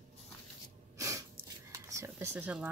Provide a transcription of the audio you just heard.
So this is a lot.